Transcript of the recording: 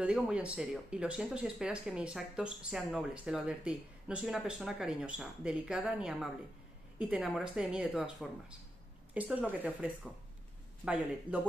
Lo digo muy en serio, y lo siento si esperas que mis actos sean nobles, te lo advertí. No soy una persona cariñosa, delicada ni amable, y te enamoraste de mí de todas formas. Esto es lo que te ofrezco. Violet, lo